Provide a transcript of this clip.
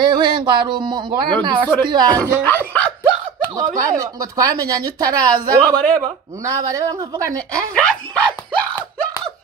Ewe, ngo hari ngo bara ni abashuti banjye, ngo twamenyanye utaraza. Wabareba? Nabareba nkavuga nti eh.